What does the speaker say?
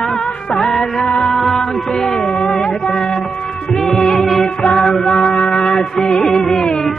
పరాం శ్వేత ద్వీపవాసిని.